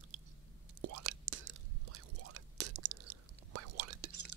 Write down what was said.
Wallet, my wallet, my wallet is.